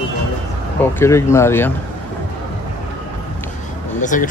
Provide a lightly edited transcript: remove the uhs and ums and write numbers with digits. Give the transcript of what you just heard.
Bak i ryggmärgen. Det är säkert.